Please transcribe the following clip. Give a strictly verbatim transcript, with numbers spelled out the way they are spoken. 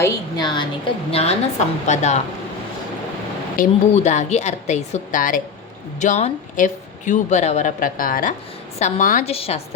ವೈಜ್ಞಾನಿಕ ಜ್ಞಾನ ಸಂಪದ ಎಂಬುದಾಗಿ ಅರ್ಥೈಸುತ್ತಾರೆ. ಜಾನ್ ಎಫ್ ಕ್ಯೂಬರವರ ಪ್ರಕಾರ ಸಮಾಜಶಾಸ್ತ್ರ.